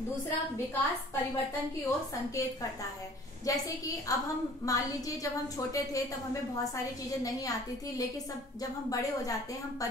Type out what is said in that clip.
दूसरा, विकास परिवर्तन की ओर संकेत करता है। जैसे कि अब हम मान लीजिए जब हम छोटे थे तब हमें बहुत सारी चीजें नहीं आती थी, लेकिन सब जब हम बड़े हो जाते हैं हम।